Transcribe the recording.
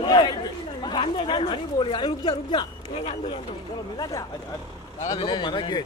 अरे बोल यार, रुक जा रुक जा, चलो मिला क्या? मना किया।